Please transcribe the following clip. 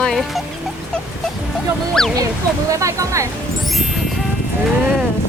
อย ยกมือโบกมือ bye bye กล้องหน่อย เออ